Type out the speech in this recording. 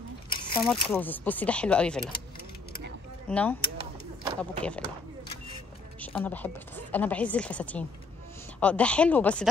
Summer clothes. بصي ده حلو قوي فيلا. No، أبوك يا فيلا. مش أنا بحب أنا بعز الفساتين. آه ده حلو بس ده.